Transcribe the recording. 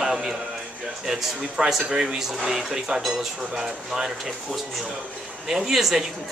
Meal. We price it very reasonably, $35 for about 9 or 10 course meal. And the idea is that you can